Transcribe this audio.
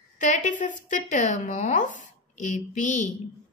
35th term of AP.